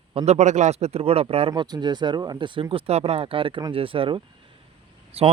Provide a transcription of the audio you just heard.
100 పడకల ఆసుపత్రి కూడా ప్రారంభోత్సవం చేశారు. అంటే శంకుస్థాపన కార్యక్రమం చేశారు.